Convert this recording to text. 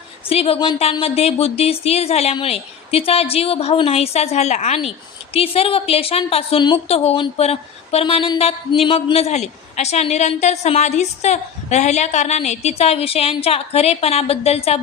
श्री भगवंतांमध्ये बुद्धी स्थिर झाल्यामुळे तिचा जीवभाव नाहीसा झाला आणि ती सर्व क्लेशांपासून मुक्त होऊन परमानंदात निमग्न झाली. अशा निरंतर समाधीस्थ राहिल्याकारणाने तिचा विषयांच्या खरेपणाबद्दलचा.